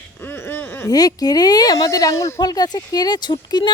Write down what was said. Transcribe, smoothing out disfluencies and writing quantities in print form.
এ কেরে আমাদের আঙুল ফল গাছে কেরে ছুটকি না।